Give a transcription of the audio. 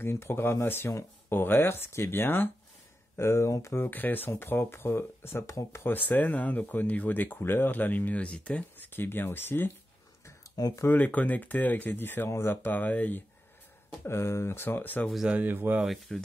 Une programmation horaire, ce qui est bien. On peut créer sa propre scène, hein, donc au niveau des couleurs, de la luminosité, ce qui est bien aussi. On peut les connecter avec les différents appareils. Ça, vous allez voir avec le